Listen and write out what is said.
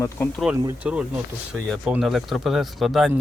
Контроль, мультируль, ну то все є. Повне електропакет, складання.